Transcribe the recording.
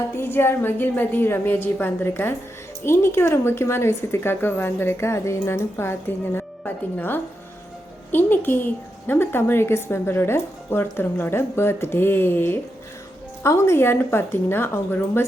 TGR Mahishmati ரம்யாஜி வந்திருக்கேன். இன்றைக்கி ஒரு முக்கியமான விஷயத்துக்காக வந்திருக்கேன். அது என்னன்னு பார்த்தீங்கன்னா இன்றைக்கி நம்ம தமிழ் மெம்பரோட ஒருத்தவங்களோட பர்த்டே. அவங்க யாருன்னு பார்த்தீங்கன்னா, அவங்க ரொம்ப